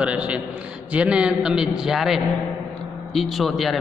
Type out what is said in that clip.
કરે છે, જેને તમે જ્યારે ઈચ્છો ત્યારે.